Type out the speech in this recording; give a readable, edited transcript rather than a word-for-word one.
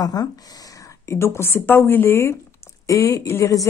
Hein. Et donc, on ne sait pas où il est. Et les réserves.